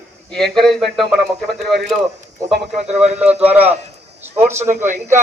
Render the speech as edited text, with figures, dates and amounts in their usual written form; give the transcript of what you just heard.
ఈ ఎంకరేజ్మెంట్ మన ముఖ్యమంత్రి వర్యులు, ఉప ముఖ్యమంత్రి వర్యుల ద్వారా స్పోర్ట్స్ ను ఇంకా.